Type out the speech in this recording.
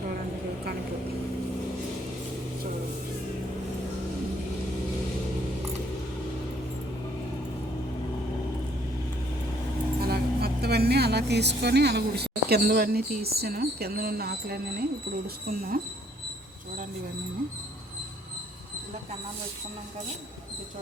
చూడండి కనుపు చూడండి. అలా మొత్తం అన్నీ అలా తీసుకొని అలా ఉడిసి కిందవన్నీ తీసాను. కింద ఉన్న ఆకులన్నీ ఇప్పుడు ఉడుచుకుందాం. చూడండి ఇవన్నీ ఇలా కన్నాలు పెట్టుకున్నాం కదా. ఇది.